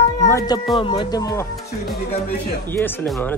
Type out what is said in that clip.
مدمو مدمو۔ ये सुलेमान।